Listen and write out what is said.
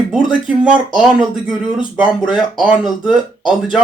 Burada kim var? Arnold'u görüyoruz. Ben buraya Arnold'u alacağım.